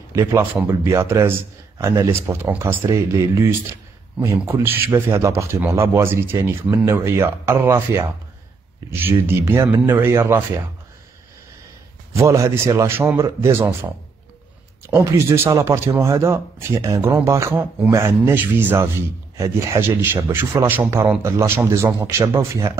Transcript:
Les plafonds بال BA 13، عندنا les spots encastrés، les lustres، المهم كلشي شباب في هاد l'appartement. La boiserie تانيك من النوعية الرفيعة، je dis bien من النوعية الرفيعة. Voilà، هادي c'est la chambre des enfants. En plus de ça، l'appartement هذا فيه un grand balcon وما عندناش vis-à-vis. هذه الحاجة اللي شابه. شوفوا la chambre des enfants شابه وفيها.